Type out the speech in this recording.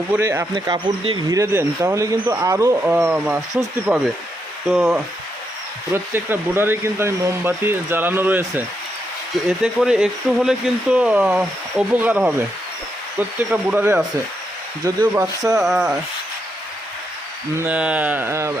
উপরে আপনি কাপড় দিয়ে ঘিরে দেন তাহলে কিন্তু আরও স্বস্তি পাবে। তো প্রত্যেকটা বোর্ডারে কিন্তু আমি মোমবাতি জ্বালানো রয়েছে, তো এতে করে একটু হলে কিন্তু উপকার হবে। প্রত্যেকটা বোর্ডারে আছে, যদিও বাচ্চা।